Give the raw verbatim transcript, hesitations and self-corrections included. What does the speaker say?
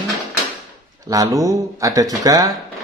Lalu ada juga.